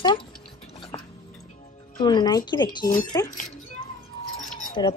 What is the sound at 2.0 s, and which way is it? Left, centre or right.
Speech, centre.